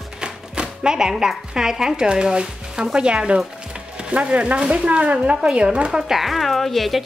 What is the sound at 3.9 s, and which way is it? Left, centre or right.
Music, right.